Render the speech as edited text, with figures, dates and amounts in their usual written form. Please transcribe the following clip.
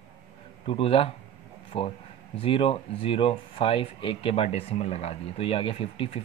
2 2 ज़ा 4, 0 0 5, एक के बाद डेसिमल लगा दिए तो ये आ गया 50।